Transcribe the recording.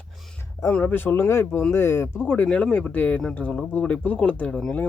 ரமேஷ் சொல்லுங்கள், இப்போ வந்து புதுக்கோட்டை நிலைமையை பற்றி என்னென்று சொல்லுங்கள். புதுக்கோட்டை புதுக்குளத்தோட நிலைமை.